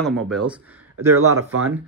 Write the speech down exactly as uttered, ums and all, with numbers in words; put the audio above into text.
Mobiles. They're a lot of fun.